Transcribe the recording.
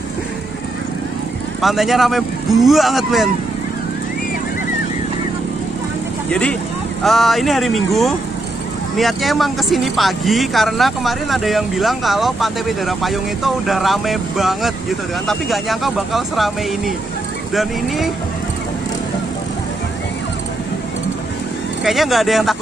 Pantainya rame banget, men. Jadi ini hari Minggu. Niatnya emang kesini pagi karena kemarin ada yang bilang kalau Pantai Widara Payung itu udah rame banget gitu kan. Tapi nggak nyangka bakal serame ini. Dan ini kayaknya nggak ada yang takut.